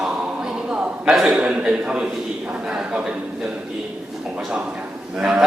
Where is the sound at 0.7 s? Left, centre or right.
Centre.